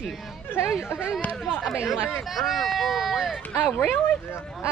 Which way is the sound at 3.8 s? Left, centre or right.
Left.